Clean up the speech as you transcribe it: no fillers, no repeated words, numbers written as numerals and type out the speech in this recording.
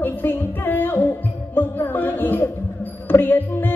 ไอ้สิงแก้วมึงไม่ เปลี่ยนแน่